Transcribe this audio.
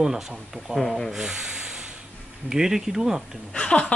ナさんとか、芸歴どうなってんのか。